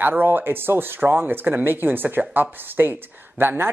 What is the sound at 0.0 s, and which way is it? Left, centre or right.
Speech, right.